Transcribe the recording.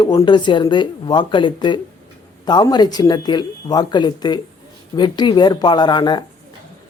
ஒன்று சேர்ந்து வாக்களித்து தாமரை சின்னத்தில் வாக்களித்து வெற்றி வேட்பாளரான.